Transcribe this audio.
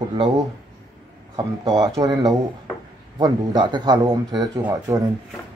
Kut lo kham tawh ah chuanin lo vawn duh dah te kha lo awm thei a, chungah chuanin.